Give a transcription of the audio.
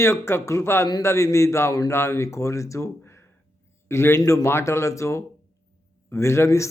యొక్క కృప అందరి మీద ఉండాలని కోరుతూ రెండు మాటలతో విరమిస్తూ.